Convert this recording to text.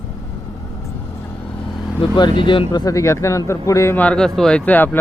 दुपारची जेवण प्रसादी घेतल्यानंतर पुढे मार्गस्थ व्हायचं आहे आपल्याला.